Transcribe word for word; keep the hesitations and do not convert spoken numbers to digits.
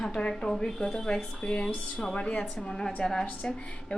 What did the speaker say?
হাঁটার একটা অভিজ্ঞতা বা এক্সপিরিয়েন্স সবারই আছে মনে হয় যারা আসছেন।